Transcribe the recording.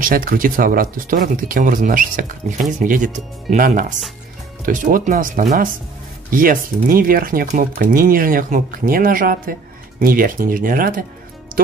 Начинает крутиться в обратную сторону. Таким образом, наш механизм едет на нас. То есть от нас на нас. Если ни верхняя кнопка, ни нижняя кнопка не нажаты, ни верхняя, ни нижняя нажаты, то